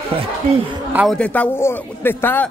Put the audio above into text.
A vos te está.